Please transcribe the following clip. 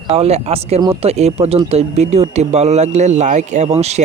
তাহলে আজকের মতো এই পর্যন্ত। ভিডিওটি ভালো লাগলে লাইক এবং শেয়ার।